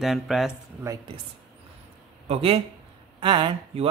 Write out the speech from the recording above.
Then press like this. Okay, and you